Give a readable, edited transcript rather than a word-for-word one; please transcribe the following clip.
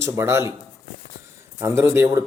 అందరూ దేవుడు.